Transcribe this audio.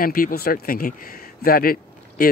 And people start thinking that it